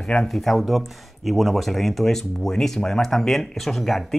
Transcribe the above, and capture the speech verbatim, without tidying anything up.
Grand Theft Auto y bueno, pues el rendimiento es buenísimo. Además también esos gatillos.